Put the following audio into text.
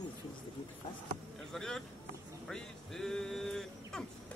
Finish the duty first. Salute. Present.